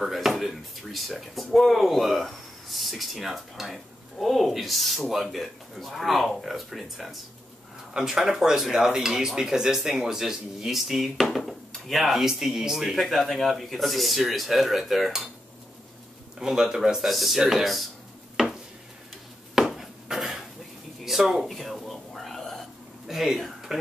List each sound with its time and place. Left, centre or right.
0.0 s speech: centre
12.9 s speech: centre
16.3 s speech: centre
19.5 s a sound: centre
21.0 s whispering: centre
23.0 s speech: centre